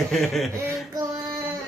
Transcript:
กลัว